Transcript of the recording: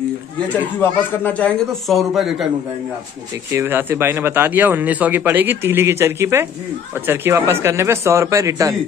ये चरखी वापस करना चाहेंगे तो 100 रुपए रिटर्न हो जाएंगे आपको। देखिए आसिफ भाई ने बता दिया 1900 की पड़ेगी तीली की चरखी पे, और चरखी वापस करने पे 100 रुपए रिटर्न।